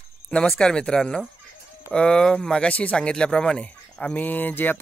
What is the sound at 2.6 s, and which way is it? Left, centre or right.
Speech, left.